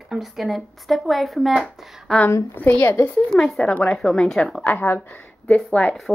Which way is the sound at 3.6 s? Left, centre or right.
Centre.